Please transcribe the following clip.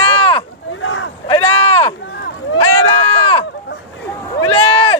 Ay na! Ayan na! Bilis!